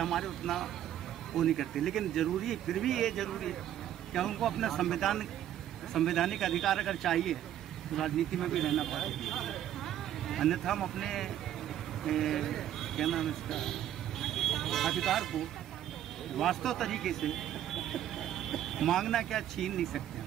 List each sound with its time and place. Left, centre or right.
0.0 s speech: centre